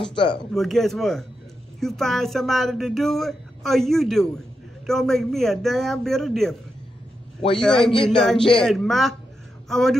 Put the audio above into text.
Stuff. Well, guess what? You find somebody to do it, or you do it. Don't make me a damn bit of difference. Well, you ain't getting no check. I'm gonna do.